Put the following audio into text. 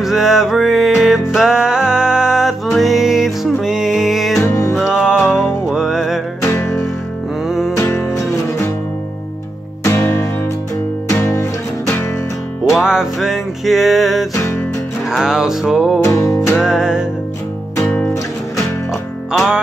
Every path leads me to nowhere. Wife and kids, household pet.